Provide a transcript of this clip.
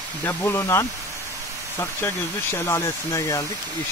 De bulunan Sakçagözü Şelalesi'ne geldik.